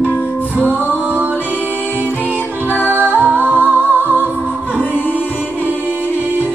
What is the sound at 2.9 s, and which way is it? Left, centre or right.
Music, right.